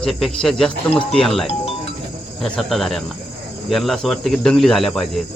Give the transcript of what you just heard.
त्याच्यापेक्षा जास्त मस्ती यांना आहे, या सत्ताधाऱ्यांना. यांना असं वाटतं की दंगली झाल्या पाहिजेत.